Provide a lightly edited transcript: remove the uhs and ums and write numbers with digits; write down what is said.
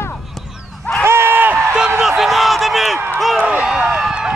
É, estamos na final, Ademir!